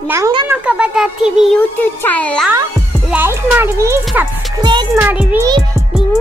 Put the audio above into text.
ನಂಗ ಮಕ್ಕ TV YouTube channel like ಮಾಡಿವಿ, ಸಬ್ಸ್ಕ್ರೈಬ್ ಮಾಡಿವಿ.